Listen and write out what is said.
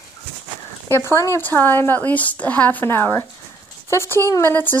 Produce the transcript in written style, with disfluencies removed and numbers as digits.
We have plenty of time, at least half an hour. 15 minutes is